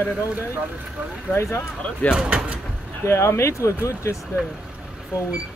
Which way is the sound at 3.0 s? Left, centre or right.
Left.